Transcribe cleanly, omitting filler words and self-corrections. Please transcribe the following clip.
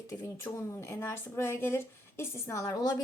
Kolektifin çoğunluğunun enerjisi buraya gelir. İstisnalar olabilir.